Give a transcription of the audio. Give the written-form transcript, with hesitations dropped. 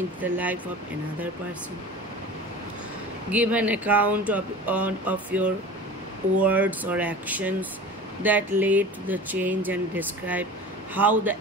The life of another person. Give an account of your words or actions that led to the change and describe how the